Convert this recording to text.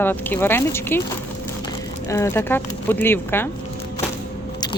Такі варенички, така подлівка.